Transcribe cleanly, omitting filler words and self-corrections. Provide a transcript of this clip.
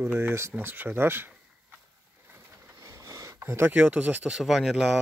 Który jest na sprzedaż. Takie oto zastosowanie dla